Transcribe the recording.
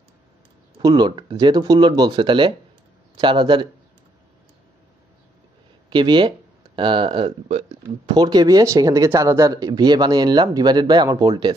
Full load, যেহেতু full load বলছে তাহলে 4000 কেভিএ, 4 কেভিএ, সেখান থেকে 4000 ভিএ বানিয়ে নিলাম, ডিভাইডেড বাই আমার ভোল্টেজ।